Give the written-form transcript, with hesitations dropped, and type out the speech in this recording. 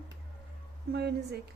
Mayonez ekliyorum.